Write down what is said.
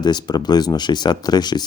Десь приблизно 63-60.